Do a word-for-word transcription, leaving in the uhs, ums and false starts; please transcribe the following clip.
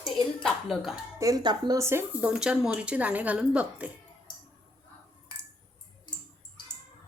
तेल तापलं का? तेल तापलं असेल, दोन चार मोहरीचे दाणे घालून बघते.